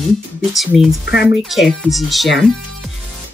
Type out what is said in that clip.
which means primary care physician.